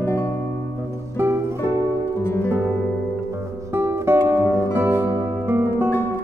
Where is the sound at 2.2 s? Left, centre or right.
Left.